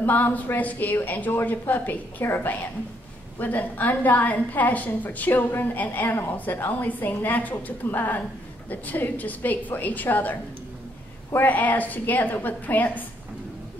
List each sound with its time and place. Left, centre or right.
0.0 s a woman's voice: left
11.3 s a woman's voice: left